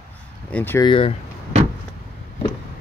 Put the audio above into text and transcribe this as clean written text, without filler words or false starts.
Interior.